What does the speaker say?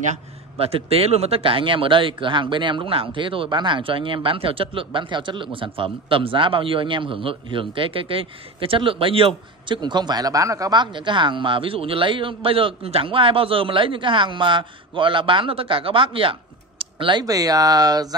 Nhá. Và thực tế luôn với tất cả anh em ở đây, cửa hàng bên em lúc nào cũng thế thôi, bán hàng cho anh em bán theo chất lượng, bán theo chất lượng của sản phẩm, tầm giá bao nhiêu anh em hưởng hưởng cái chất lượng bấy nhiêu, chứ cũng không phải là bán cho các bác những cái hàng mà ví dụ như lấy bây giờ chẳng có ai bao giờ mà lấy những cái hàng mà gọi là bán cho tất cả các bác đi ạ, lấy về.